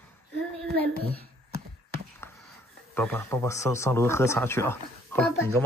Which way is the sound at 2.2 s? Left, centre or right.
Centre.